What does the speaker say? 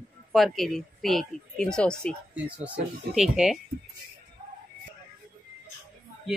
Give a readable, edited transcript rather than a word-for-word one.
पर केजी 380, 380। 380। ठीक है।